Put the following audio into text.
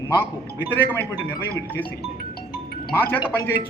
మాకు వ్యతిరేకమైనటువంటి నిర్ణయం వీళ్ళు చేసి మా చేత పనిచేయించు.